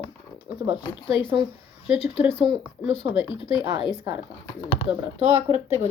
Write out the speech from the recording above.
Zobaczcie, tutaj są rzeczy, które są losowe i tutaj, a, jest karta. Dobra, to akurat tego.